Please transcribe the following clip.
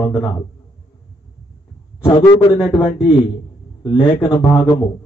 వందనాలు. చదువుబడినటువంటి లేఖన భాగము.